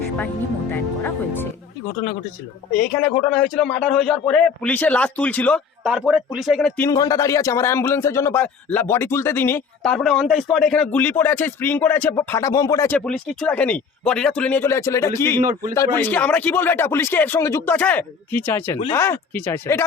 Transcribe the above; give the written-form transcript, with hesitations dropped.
বাহিনী মোতায়েন করা হয়েছে। কি ঘটনা ঘটেছিল? এইখানে ঘটনা হয়েছিল, মার্ডার হয়ে যাওয়ার পরে পুলিশের লাশ তুলছিল, তারপরে পুলিশে এখানে 3 ঘন্টা দাঁড়িয়ে আছে, আমার অ্যাম্বুলেন্সের জন্য বডি তুলতে দিইনি। তারপরে on the spot এখানে গুলি পড়ে আছে, স্প্রিং পড়ে আছে, ফাটা বোম পড়ে আছে, পুলিশ কিচ্ছু দেখেনি, বডিটা তুলে নিয়ে চলে যাচ্ছিল। এটা কি? তাহলে পুলিশ কি, আমরা কি বলবো, এটা পুলিশ কি এর সঙ্গে যুক্ত আছে? কি চাইছেন? হ্যাঁ? কি চাইছেন? এটা।